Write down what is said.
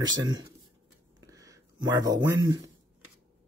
Anderson, Marvel Wynn.